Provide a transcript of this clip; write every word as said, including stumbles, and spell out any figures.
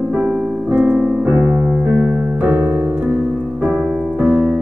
(no speech)